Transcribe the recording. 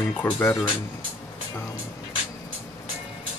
Marine Corps veteran.